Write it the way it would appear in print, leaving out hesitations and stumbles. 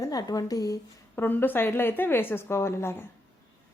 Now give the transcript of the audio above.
అటువంటి రెండు సైడ్లు అయితే వేసేసుకోవాలి ఇలాగా.